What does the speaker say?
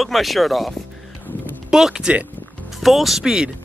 Took my shirt off, booked it, full speed.